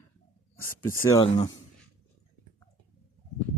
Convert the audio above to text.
Спеціально.